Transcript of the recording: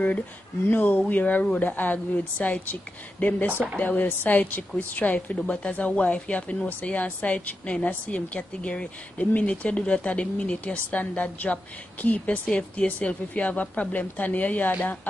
Nowhere a road a argue wid side chick. Dem deh something deh weh side chick wi strive fi do, but as a wife, yuh haffi know seh yuh and side chick nuh inna same category. Di minute yuh do dat, a di minute yuh standard drop. Keep yuhself to yuhself. If yuh have a problem, tan inna yuh yard and